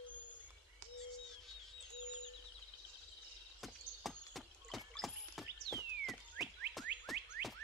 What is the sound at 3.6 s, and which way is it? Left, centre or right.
Horse, centre.